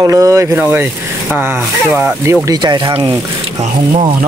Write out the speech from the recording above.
ເລີຍພີ່ນ້ອງເອີຍ ຖືວ່າດີອົກດີໃຈທາງໂຮງໝໍເນາ